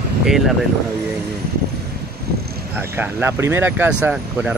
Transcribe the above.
El arreglo navideño. Acá, la primera casa con arreglo.